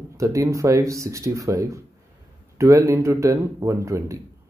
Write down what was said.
13 5 65, 12 into 10 120.